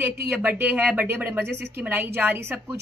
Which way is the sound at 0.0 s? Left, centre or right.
Right.